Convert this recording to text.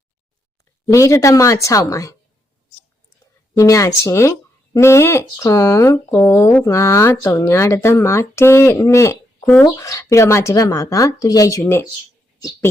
4.6မိုင်ညီမျှခြင်း2ခွန်9 5 3 ညဒသမ1 2 9ပြီးတော့မှဒီဘက်မှာကသူ့ရဲ့ unit။